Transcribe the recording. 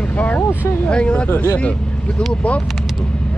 Car, Oh, shit, yeah. Hanging onto the seat with the little bump.